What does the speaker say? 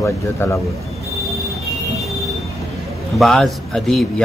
तवज्जो तलब होती है। बाज़ अदीब।